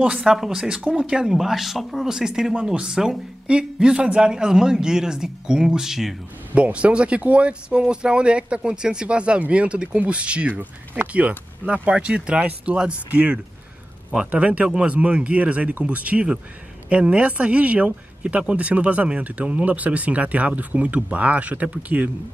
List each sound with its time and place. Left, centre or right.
0.0 s speech: right
0.3 s speech: centre
1.2 s speech: centre
2.0 s a man's voice: centre
6.5 s speech: right
14.1 s speech: right
14.7 s speech: right